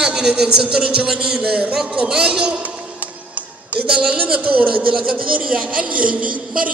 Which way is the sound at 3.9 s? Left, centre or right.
Right.